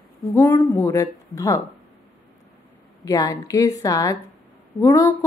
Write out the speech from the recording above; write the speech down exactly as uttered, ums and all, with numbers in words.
गुण मूर्त भव। ज्ञान के साथ गुणों को।